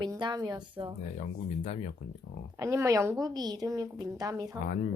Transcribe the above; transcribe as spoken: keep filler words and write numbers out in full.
민담이었어. 네, 영국 민담이었군요. 아니면 영국이 이름이고 민담이 성. 아닙니다.